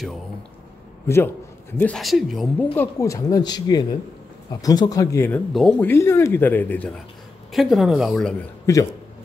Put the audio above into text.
그죠? 근데 사실 연봉 갖고 장난치기에는, 분석하기에는 너무 1년을 기다려야 되잖아. 캔들 하나 나오려면. 그죠?